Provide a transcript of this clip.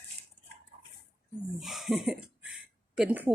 เป็นผ